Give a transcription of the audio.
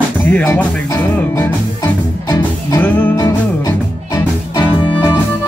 Yeah, I want to make love, man. Love.